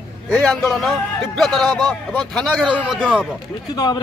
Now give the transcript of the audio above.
ଏହି ଆନ୍ଦୋଳନ ତୀବ୍ରତର ହେବ ଏବଂ ଥାନା ଘେରାଉ ମଧ୍ୟ ହେବ। ନିଶ୍ଚିତ ଭାବରେ।